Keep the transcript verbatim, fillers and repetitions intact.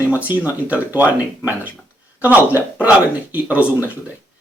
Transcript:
Емоційно-інтелектуальний менеджмент. Канал для правильних і розумних людей.